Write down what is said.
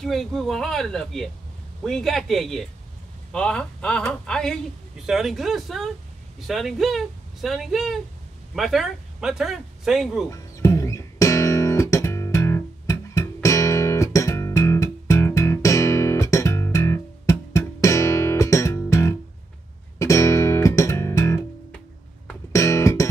You ain't grooving hard enough yet. We ain't got there yet. Uh-huh, uh-huh. I hear you. You sounding good, son. You sounding good. You sounding good. My turn? My turn. Same groove.